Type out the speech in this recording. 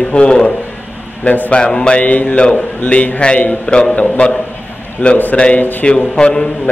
ហួរ និងស្វាមីលោកលីហៃ ព្រមទាំងបុត្រលោកស្រីឈីវហ៊ុន។